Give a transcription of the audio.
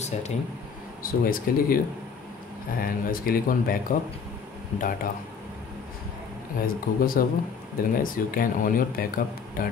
Setting. So guys, click here and guys, click on backup data, guys, Google server. Then guys, you can on your backup data.